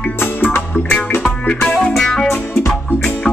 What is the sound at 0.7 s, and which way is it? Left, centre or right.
Music, left.